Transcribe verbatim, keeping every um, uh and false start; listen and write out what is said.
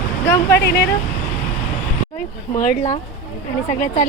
गमपटी रे मडला आणि सगळे चालले.